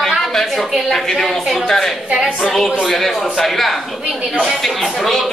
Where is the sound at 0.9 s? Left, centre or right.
Centre.